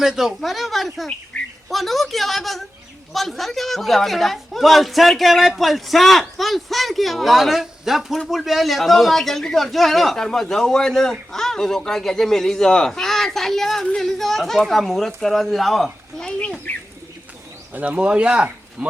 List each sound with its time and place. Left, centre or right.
0.0 s a man's voice: centre
1.3 s bird: left
1.7 s a man's voice: centre
16.7 s speech: left
17.9 s speech: right